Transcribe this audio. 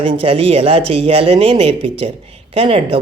సాధించాలి, ఎలా చెయ్యాలనే నేర్పించారు. కానీ ఆ